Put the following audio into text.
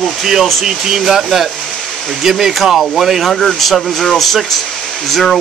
tlcteam.net, or give me a call, 1-800-706-01.